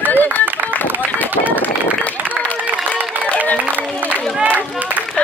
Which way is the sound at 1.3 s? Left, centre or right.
Right.